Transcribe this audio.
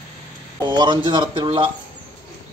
Orange നിറത്തിലുള്ള.